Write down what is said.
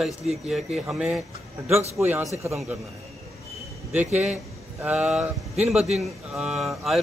इसलिए किया है कि हमें ड्रग्स को यहाँ से ख़त्म करना है। देखें, दिन ब दिन आए।